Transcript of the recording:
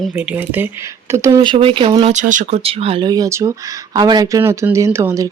ভিডিওতে। তো তোমরা সবাই কেমন আছো? আশা করছি ভালোই আছো। আবার একটা নতুন দিন তোমাদের।